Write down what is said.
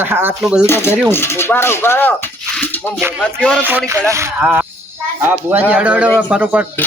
આટલું બધું તો કર્યું. ઉભા રહો, ઉભા રહો. મને બોલવા દ્યો ને થોડી ઘણા. હા, ભુવાજી, હડો હડો, ફટોફટ.